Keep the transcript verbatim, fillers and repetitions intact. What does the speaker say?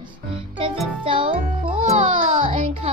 Because it's so cool and